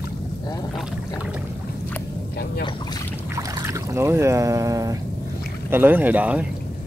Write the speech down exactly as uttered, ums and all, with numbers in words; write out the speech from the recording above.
Đó, cắn, cắn nhau. Núi uh, ta lưới này đỡ.